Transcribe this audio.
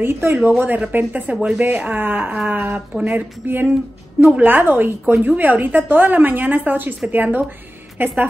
Y luego de repente se vuelve a poner bien nublado y con lluvia. Ahorita toda la mañana ha estado chispeteando, está